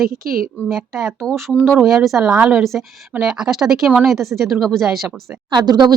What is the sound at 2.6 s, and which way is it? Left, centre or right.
Speech, centre.